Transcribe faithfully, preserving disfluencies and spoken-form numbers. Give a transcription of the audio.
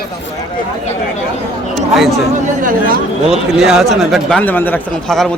এই যে বলদকে নিয়ে হচ্ছে না, ব্যাগ বান্ধে বান্ধে রাখছে, এখন ফাঁকার মধ্যে।